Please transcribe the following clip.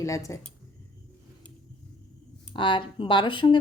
আছে। আর 12-র সঙ্গে।